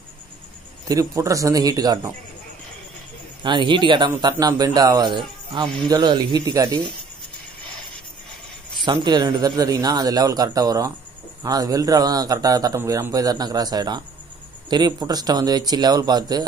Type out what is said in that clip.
திருப்பி புட்ரஸ் வந்து ஹீட்டு காட்டணும். ஆனால் அது ஹீட்டு காட்டாமல் தட்டினா பெண்டு ஆகாது. ஆனால் முடிஞ்சளவு அதில் ஹீட்டு காட்டி சம்டியில் 2 தட்டு தட்டிங்கன்னா அது லெவல் கரெக்டாக வரும். ஆனால் அது வெல்டரால் தான் கரெக்டாக தட்ட முடியும். நம்ம போய் தட்டினா கிராஸ் ஆகிடும். திருப்பி புட்ரஸ்ட்டை வந்து வச்சு லெவல் பார்த்து.